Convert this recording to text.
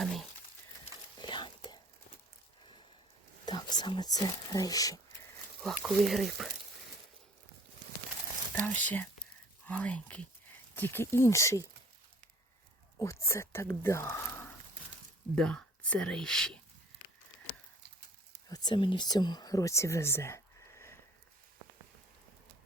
Гляньте. Так, саме це рейші, лаковий гриб. Там ще маленький, тільки інший. Оце так да. Да, це рейші. Оце мені в цьому році везе.